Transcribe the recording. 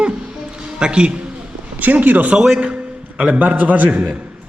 Taki cienki rosołek, ale bardzo warzywny.